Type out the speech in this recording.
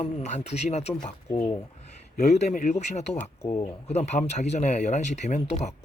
한 2시나 좀 받고, 여유 되면 7시나 또 받고, 그 다음 밤 자기 전에 11시 되면 또 받고.